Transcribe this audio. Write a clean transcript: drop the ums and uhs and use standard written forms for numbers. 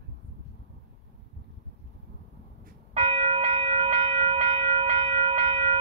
(no speech)